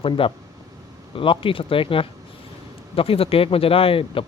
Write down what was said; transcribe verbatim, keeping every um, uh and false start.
เป็นแบบ Locking Stake นะ Locking Stake มันจะได้